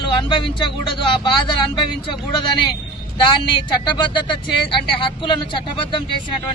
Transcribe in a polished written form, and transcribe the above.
అనుభవించకూడదు, ఆ బాధలు అనుభవించకూడదని దాన్ని చట్టబద్ధత అంటే హక్కులను చట్టబద్ధం చేసినటువంటి.